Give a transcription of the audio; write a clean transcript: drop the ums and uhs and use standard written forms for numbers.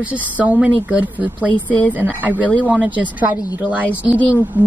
There's just so many good food places, and I really want to just try to utilize eating